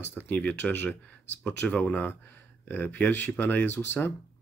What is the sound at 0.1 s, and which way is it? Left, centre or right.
Speech, left.